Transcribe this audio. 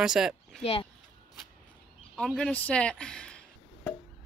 I set? Yeah. I'm gonna set.